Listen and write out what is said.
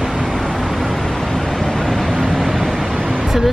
So